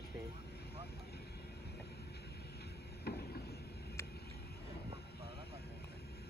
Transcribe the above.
Sim.